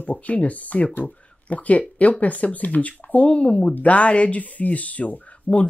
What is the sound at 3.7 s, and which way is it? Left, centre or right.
Speech, left.